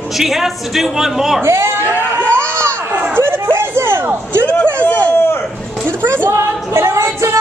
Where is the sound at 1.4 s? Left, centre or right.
Right.